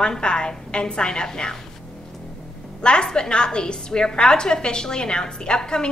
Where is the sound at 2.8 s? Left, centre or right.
Left.